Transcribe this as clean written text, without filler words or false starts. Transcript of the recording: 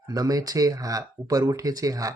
નમે છે? હા. ઉપર ઉઠે છે? હા.